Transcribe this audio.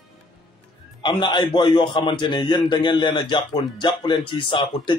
Am na ay boy yoo xamante ne yéen da ngeen leen a jàppoon, jàpp leen ci saako, tëj.